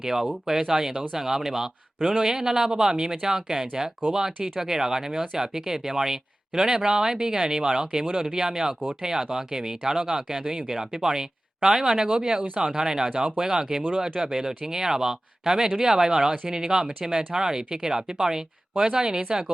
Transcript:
ခဲ့ပါဘူး။ပွဲစားရင်35မိနစ်မှာဘရူနိုရဲ့လှလှပပမြေမကျကန်ချက်ဂိုးပါအထိထွက်ခဲ့တာကနှမျောစရာဖြစ်ခဲ့ပြန်ပါတယ်။ဒီလိုနဲ့ပထမပိုင်းပြီးကန်နေမှာတော့ဂိမ်းမှုတို့ဒုတိယမြောက်ကိုထက်ရသွားခဲ့ပြီးဒါတော့ကကန်သွင်းယူခဲ့တာဖြစ်ပါတယ်။ပထမပိုင်းမှာနှစ်ဂိုးပြတ်ဦးဆောင်ထားနိုင်တာကြောင့်ပွဲကဂိမ်းမှုတို့အတွက်ပဲလို့ထင်ခဲ့ရတာပါ။ဒါပေမဲ့ဒုတိယပိုင်းမှာတော့အခြေအနေတွေကမထင်မှတ်ထားတာတွေဖြစ်ခဲ့တာဖြစ်ပါတယ်။ပွဲစားရင်49